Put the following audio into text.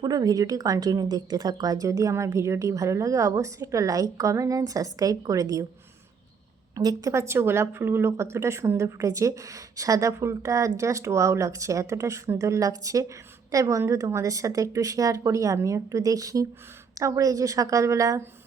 পুরো ভিডিওটি কন্টিনিউ দেখতে থাকো। আর যদি আমার ভিডিওটি ভালো লাগে অবশ্যই একটা like, comment and subscribe করে দিও। দেখতে পাচ্ছ গোলাপ ফুলগুলো কতটা সুন্দর ফুটেছে, সাদা ফুলটা জাস্ট ওয়াও লাগছে, এতটা সুন্দর লাগছে। তাই বন্ধু তোমাদের সাথে একটু শেয়ার করি, আমিও একটু দেখি। তারপরে এই যে সকালবেলা।